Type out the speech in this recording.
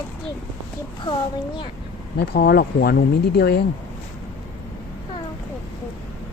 จิบพอไหมเนี่ย ไม่พอหรอกหัวหนูมีนิดเดียวเอง ข้าวขุด